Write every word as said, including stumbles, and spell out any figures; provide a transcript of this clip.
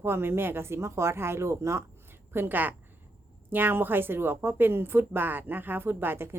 พ่อแม่แม่ก็สิมาขอถ่ายรูปเนาะเพิ่นกะ ย่างบ่ค่อยสะดวกเพราะเป็นฟุตบาทนะคะ ฟุตบาทจะขึ้น